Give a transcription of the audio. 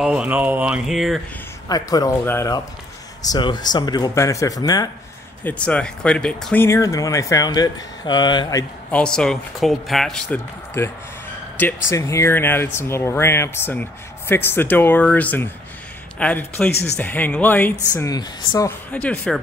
And all along here, I put all that up, so somebody will benefit from that. It's quite a bit cleaner than when I found it. I also cold patched the dips in here and added some little ramps and fixed the doors and added places to hang lights, and so I did a fair